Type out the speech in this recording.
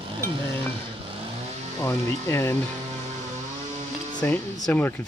And then on the end, similar